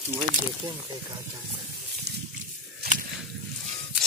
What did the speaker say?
वही देखे हम कहे का काम कर।